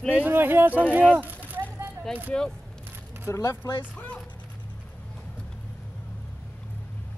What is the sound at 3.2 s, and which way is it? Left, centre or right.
Speech, left.